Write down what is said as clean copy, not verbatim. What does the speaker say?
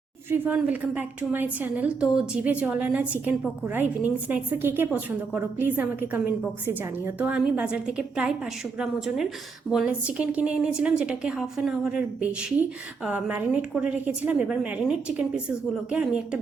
Everyone, welcome back to my channel. তো জিভে জল আনা চিকেন পকোড়া ইভিনিং স্ন্যাক্সে কে কে পছন্দ করো, প্লিজ আমাকে কমেন্ট বক্সে জানিও। তো আমি বাজার থেকে প্রায় 500 গ্রাম ওজনের বোনলেস চিকেন কিনে এনেছিলাম, যেটাকে হাফ অ্যান আওয়ারের বেশি ম্যারিনেট করে রেখেছিলাম। এবার ম্যারিনেট চিকেন পিসেসগুলোকে আমি একটা